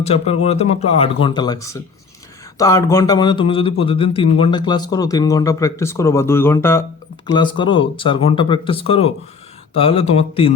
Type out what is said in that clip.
Chapter করাতে মাত্র 8 ঘন্টা লাগছে। তো 8 ঘন্টা মানে তুমি যদি প্রতিদিন 3 ঘন্টা ক্লাস করো, 3 ঘন্টা প্র্যাকটিস করো, বা 2 ঘন্টা ক্লাস করো, 4 ঘন্টা প্র্যাকটিস করো, তাহলে তোমার 3